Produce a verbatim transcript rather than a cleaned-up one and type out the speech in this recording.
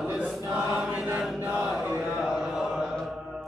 خلصنا من النار يا رب.